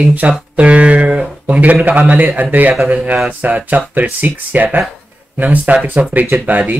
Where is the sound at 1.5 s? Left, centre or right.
Right.